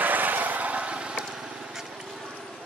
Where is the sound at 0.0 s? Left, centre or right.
Right.